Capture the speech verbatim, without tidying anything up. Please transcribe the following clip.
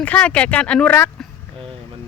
ค่าแก่การอนุรักษ์ เออมัน